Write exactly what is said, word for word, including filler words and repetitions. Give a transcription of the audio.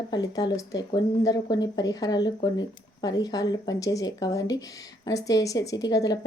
ఫలితాలు వస్తాయి. కొందరు కొన్ని పరిహారాలు కొన్ని పరిహారాలు పనిచేసే కావండి. మన చేసే స్థితిగతుల.